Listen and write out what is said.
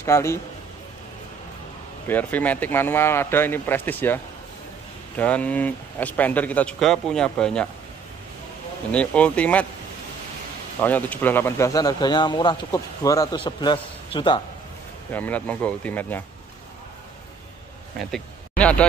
Sekali. BRV Matic manual ada, ini Prestige ya. Dan Xpander kita juga punya banyak. Ini Ultimate tahunnya 17-18an, harganya murah cukup 211 juta. Ya minat monggo Ultimate-nya. Matic. Ini ada.